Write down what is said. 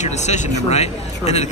Your decision, right? Sure. And then.